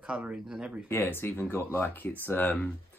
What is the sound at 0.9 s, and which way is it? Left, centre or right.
Speech, left.